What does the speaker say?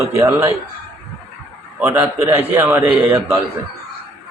খেয়াল নাই, হঠাৎ করে আসি আমার এই ধরেছে।